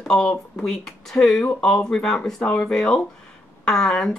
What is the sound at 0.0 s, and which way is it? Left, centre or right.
Speech, centre.